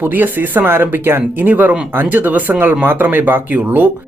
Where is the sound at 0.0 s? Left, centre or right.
Right.